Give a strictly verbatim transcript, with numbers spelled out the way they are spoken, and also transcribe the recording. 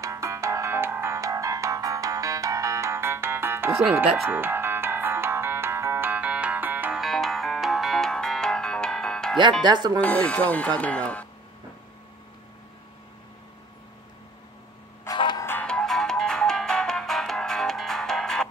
What's wrong with that troll? Yeah, that's the long-haired troll I'm talking about.